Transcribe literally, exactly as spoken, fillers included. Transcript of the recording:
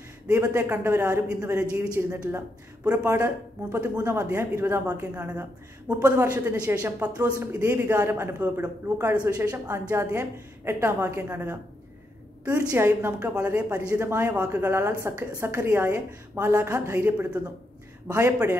ദൈവത്തെ കണ്ടവരാരും ഇന്നുവരെ ജീവിച്ചിരുന്നിട്ടില്ല. പുറപ്പാട് മുപ്പത്തിമൂന്നാം അധ്യായം ഇരുപതാം വാക്യം കാണുക. മുപ്പത് വർഷത്തിന് ശേഷം പത്രോസിനും ഇതേ വികാരം അനുഭവപ്പെടും. ലൂക്കായുടെ സുവിശേഷം അഞ്ചാം അധ്യായം എട്ടാം വാക്യം കാണുക. തീർച്ചയായും നമുക്ക് വളരെ പരിചിതമായ വാക്കുകളാൽ സഖ സഖറിയായെ മാലാഖ ധൈര്യപ്പെടുത്തുന്നു. ഭയപ്പെടേണ്ട.